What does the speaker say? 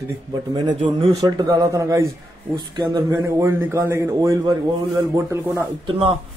But मैंने जो new shirt डाला था ना गाइज, उसके अंदर मैंने ऑयल निकाल, लेकिन ऑयल वाली बोतल को ना इतना।